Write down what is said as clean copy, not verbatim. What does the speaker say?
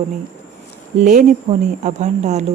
లేనిపోని అభాండాలు.